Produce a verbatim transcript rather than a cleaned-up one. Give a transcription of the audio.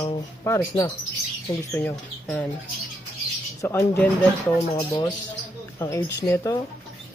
Pares na kung gusto nyo. Ayan. So, ungender to mga boss. Ang age nito,